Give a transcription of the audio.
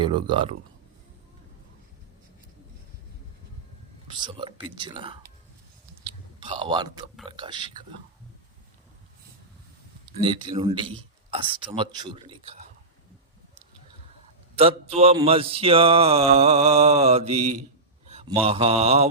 గారు సమర్పించిన భావార్థ ప్రకాశిక. నేటి నుండి అష్టమ చూర్ణిక. తత్వమస్యాది మహా.